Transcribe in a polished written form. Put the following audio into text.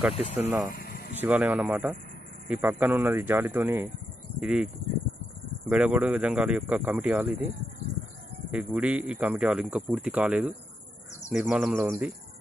కట్టిస్తున్న శివాలయం అన్నమాట. ఈ పక్కన ఉన్నది జాలితోని ఇది బెడబుడగ జంగాల యొక్క కమిటీ హాల్. ఇది ఈ గుడి, ఈ కమిటీ హాల్ ఇంకా పూర్తి కాలేదు, నిర్మాణంలో ఉంది.